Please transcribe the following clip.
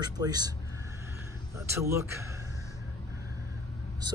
First place to look. So.